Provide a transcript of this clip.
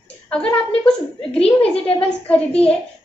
अगर आपने कुछ ग्रीन वेजिटेबल्स खरीदी है।